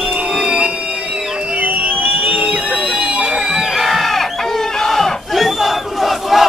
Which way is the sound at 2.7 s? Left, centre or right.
Centre.